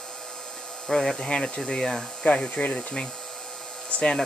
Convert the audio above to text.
Really have to hand it to the guy who traded it to me. Stand up.